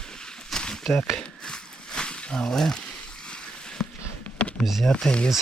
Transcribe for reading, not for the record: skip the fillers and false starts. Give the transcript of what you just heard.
Так, але взяти із.